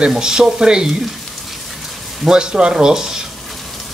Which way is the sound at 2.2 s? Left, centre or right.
Centre.